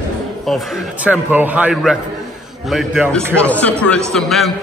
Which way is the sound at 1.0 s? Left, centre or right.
Centre.